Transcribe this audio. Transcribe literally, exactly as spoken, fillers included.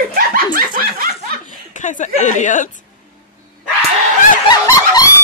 Guy's an idiot.